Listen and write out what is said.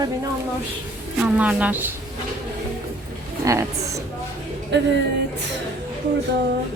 Beni anlar. Anlarlar. Evet. Evet. Burada.